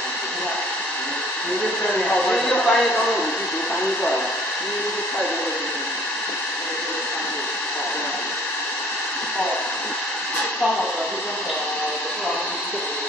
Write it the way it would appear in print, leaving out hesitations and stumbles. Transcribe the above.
你翻译当做五句书翻译过来了，因为太多的事情。好，张老师就说。